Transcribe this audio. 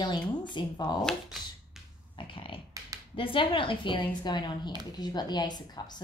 Feelings involved. Okay. There's definitely feelings going on here because you've got the Ace of Cups.